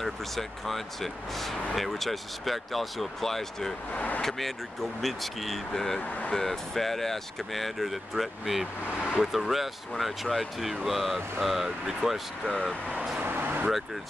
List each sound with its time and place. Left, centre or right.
0.0 s speech: centre
3.9 s speech: left
4.2 s speech: centre
13.2 s vehicle: right